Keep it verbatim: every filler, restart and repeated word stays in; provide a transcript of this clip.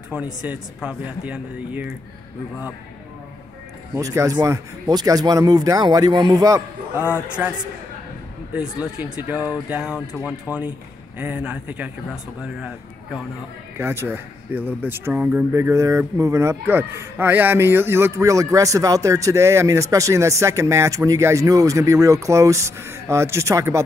twenty-six, probably at the end of the year, move up. Most guys want most guys want to move down. Why do you want to move up? Uh, Trent is looking to go down to one twenty, and I think I could wrestle better at going up. Gotcha. Be a little bit stronger and bigger there, moving up. Good. All right, yeah, I mean, you, you looked real aggressive out there today. I mean, especially in that second match when you guys knew it was gonna be real close. Uh, just talk about